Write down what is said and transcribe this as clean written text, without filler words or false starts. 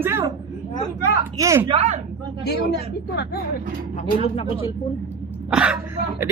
Sir! Sige. Yan! Di una dito ra ka. Mahulog na akong cellphone.